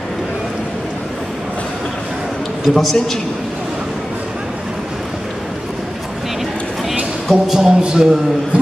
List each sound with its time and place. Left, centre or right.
2.6 s a man's voice: centre
7.2 s a sound: centre
7.8 s a man's voice: centre